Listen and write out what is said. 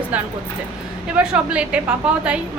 স্নান করতে। এবার সব লেটে, পাপাও তাই।